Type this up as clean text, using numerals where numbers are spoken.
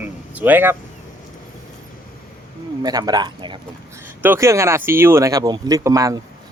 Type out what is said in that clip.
สวยครับ ไม่ธรรมดานะครับผมตัวเครื่องขนาด CU นะครับผมลึกประมาณ